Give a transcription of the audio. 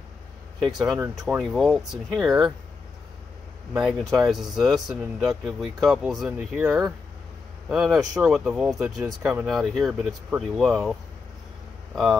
Takes 120 volts in here, magnetizes this and inductively couples into here. I'm not sure what the voltage is coming out of here, but it's pretty low.